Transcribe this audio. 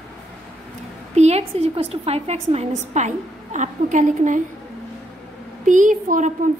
P x is equal to 5x minus pi, आपको क्या लिखना है, P 4 upon.